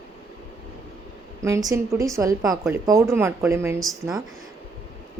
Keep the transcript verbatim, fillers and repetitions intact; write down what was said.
ಮೆಣಸಿನ ಪುಡಿ ಸ್ವಲ್ಪ ಹಾಕ್ಕೊಳ್ಳಿ, ಪೌಡ್ರು ಮಾಡ್ಕೊಳ್ಳಿ ಮೆಣಸನ್ನ.